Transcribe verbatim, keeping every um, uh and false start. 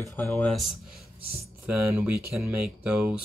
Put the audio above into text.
O S, then we can make those.